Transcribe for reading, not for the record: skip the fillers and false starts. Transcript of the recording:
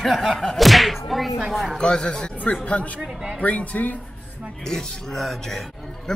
Guys, this is fruit punch green tea. It's legit.